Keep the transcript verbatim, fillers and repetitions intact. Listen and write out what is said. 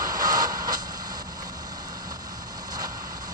(no speech)